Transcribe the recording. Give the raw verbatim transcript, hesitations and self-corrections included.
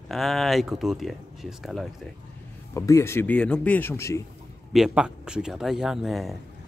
A, iku tutje, që s'kaloj këtej. Po bie shi, bie, nuk bie shumë shi. Bie pak, kështu që ata janë me.